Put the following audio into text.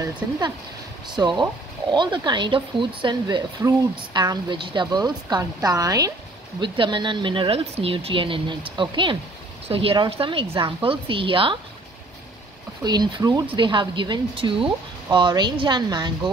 In them. So all the kind of foods and fruits and vegetables contain vitamin and minerals, nutrient in it. Okay, so here are some examples. See here, in fruits they have given two, orange and mango.